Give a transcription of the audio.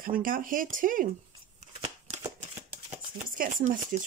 Coming out here too. So let's get some messages.